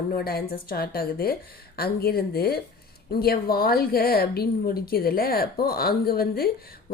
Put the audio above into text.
1ஓட answer start ஆகுது. அங்கிருந்து இங்கே வாழ்க அப்படின்னு முடிக்கிறதுல, அப்போ அங்கே வந்து.